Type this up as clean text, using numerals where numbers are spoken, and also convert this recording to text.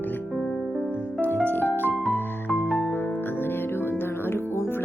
അല്ലേ, ഞാൻ ജയിക്കും. അങ്ങനെ ഒരു എന്താണ് ഒരു കോൺഫിഡൻസ്.